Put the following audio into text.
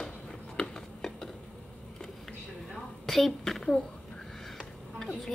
People.